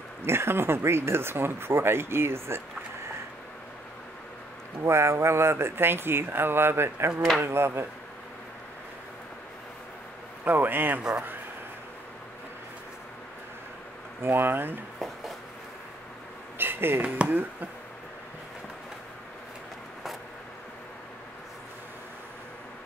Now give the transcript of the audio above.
I'm going to read this one before I use it. Wow, I love it. Thank you. I love it. I really love it. Oh, Amber. 1, 2.